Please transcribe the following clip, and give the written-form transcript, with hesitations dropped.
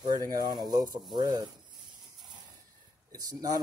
Spreading it on a loaf of bread. It's not